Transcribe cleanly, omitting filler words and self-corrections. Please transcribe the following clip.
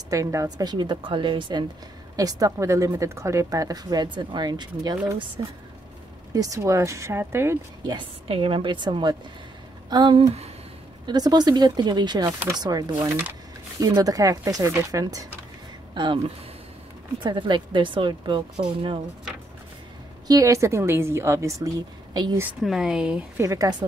Turned out, especially with the colors, and I stuck with a limited color palette of reds and orange and yellows. This was Shattered. Yes, I remember it somewhat. It was supposed to be a continuation of the sword one, even though the characters are different. It's sort of like their sword broke. Oh no. Here is getting lazy, obviously. I used my Faber-Castell.